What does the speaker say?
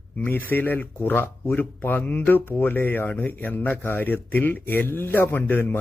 മിസിലൽ കുറ, ഒരു പന്ത് പോലെയാണ് എന്ന കാര്യത്തിൽ എല്ലാ പണ്ഡിതന്മാരും.